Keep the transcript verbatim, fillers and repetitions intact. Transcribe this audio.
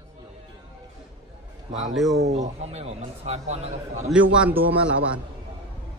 马六。后面我们拆换那个发动六万多吗，老板？